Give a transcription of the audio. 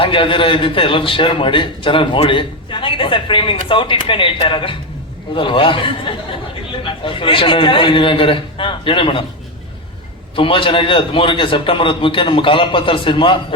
ಹಂಗೆ ಯಾವ್ದಾರ ಇದ್ದಂತೆ ಎಲ್ಲರೂ ಶೇರ್ ಮಾಡಿ, ಚೆನ್ನಾಗಿ ನೋಡಿ. ಚೆನ್ನಾಗಿದೆ ಸರ್ ಫ್ರೇಮಿಂಗ್, ಸೌಟ್ ಇಟ್ಕೊಂಡು ಹೇಳ್ತಾ ಇರೋದು. ಹೌದಲ್ವಾ? ಸುರೇಶ್ ಅಣ್ಣ, ಇಟ್ಕೊಳ್ಳಿ ನೀವೇ ಹಂಗಾರೆ. ಹೇಳಿ ಮೇಡಮ್. ತುಂಬಾ ಚೆನ್ನಾಗಿದೆ. 13ಕ್ಕೆ, ಸೆಪ್ಟೆಂಬರ್ 13ಕ್ಕೆ ನಮ್ಮ ಕಾಲಪತ್ತರ ಸಿನಿಮಾ.